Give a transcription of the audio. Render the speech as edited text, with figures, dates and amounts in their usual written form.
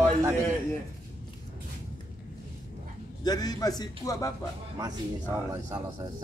Oh, iya, iya. Jadi masih kuat Bapak? Masih, insya Allah, insya Allah saya.